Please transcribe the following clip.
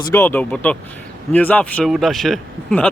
Zgodą, bo to nie zawsze uda się na